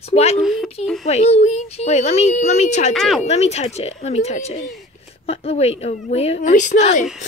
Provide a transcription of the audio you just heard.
What? Luigi. Wait. Luigi. Wait, let me touch it. Let me touch it. Let me touch it. What? Wait, where? Let me smell it.